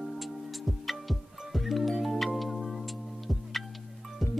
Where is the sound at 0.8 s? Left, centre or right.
Centre.